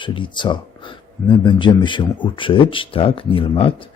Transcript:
Czyli co? My będziemy się uczyć, tak, Nilmat?